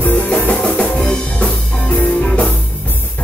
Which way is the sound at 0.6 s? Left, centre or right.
Centre.